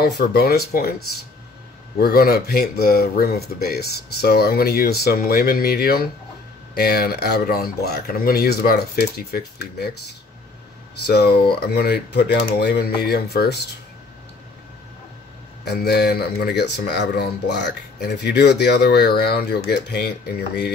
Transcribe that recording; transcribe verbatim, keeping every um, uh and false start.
For bonus points, we're gonna paint the rim of the base. So I'm gonna use some Lahmian Medium and Abaddon Black, and I'm gonna use about a fifty fifty mix. So I'm gonna put down the Lahmian Medium first, and then I'm gonna get some Abaddon Black. And if you do it the other way around, you'll get paint in your medium.